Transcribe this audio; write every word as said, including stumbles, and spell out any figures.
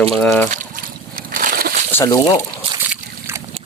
Mga salungo.